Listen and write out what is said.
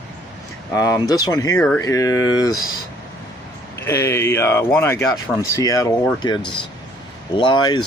This one here is a one I got from Seattle Orchids, Lies.